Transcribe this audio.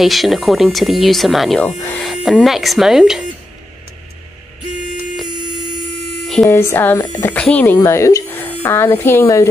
According to the user manual. The next mode is the cleaning mode, and the cleaning mode.